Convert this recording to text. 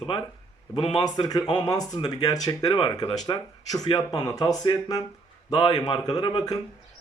Var. Bunu Monster ama Monster'ın da bir gerçekleri var arkadaşlar. Şu fiyat bandına tavsiye etmem. Daha iyi markalara bakın.